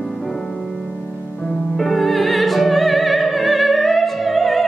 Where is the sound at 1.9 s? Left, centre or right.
Centre.